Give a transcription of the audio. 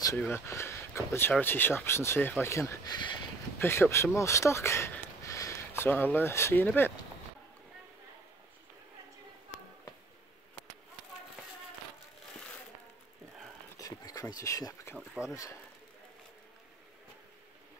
To a couple of charity shops and see if I can pick up some more stock. So I'll see you in a bit. Yeah, too big for me to ship, can't be bothered.